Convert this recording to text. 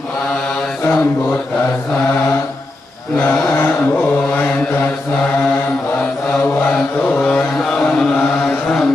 Sammāsambuddhassa. Namo tassa bhagavato sammāsambuddhassa.